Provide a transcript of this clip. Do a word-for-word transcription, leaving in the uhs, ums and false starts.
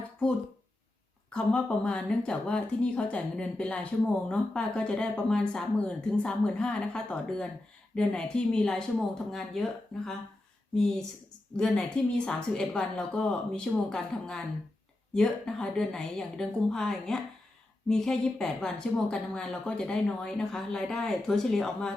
พูด คำว่าประมาณเนื่องจากว่าที่นี่เขาจ่ายเงินเดือนเป็นรายชั่วโมงเนาะป้าก็จะได้ประมาณ สามหมื่น ถึง สามหมื่นห้าพันนะคะ ต่อเดือน เดือนไหนที่มีรายชั่วโมงทำงานเยอะนะคะ มีเดือนไหนที่มี สามสิบเอ็ด วันเราก็มีชั่วโมงการทำงาน เยอะนะคะ เดือนไหนอย่างเดือนกุมภาอย่างเงี้ย มีแค่ ยี่สิบแปด วันชั่วโมงการทำงานเราก็จะได้น้อยนะคะ รายได้ถัวเฉลี่ยออกมา